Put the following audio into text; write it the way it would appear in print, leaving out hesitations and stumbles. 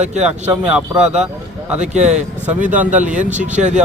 ಅದಕ್ಕೆ ಅಕ್ಷಮ್ಯ ಅಪರಾಧ. ಅದಕ್ಕೆ ಸಂವಿಧಾನದಲ್ಲಿ ಏನು ಶಿಕ್ಷೆ ಇದೆಯೋ.